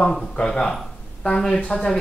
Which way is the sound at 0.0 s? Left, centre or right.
Centre.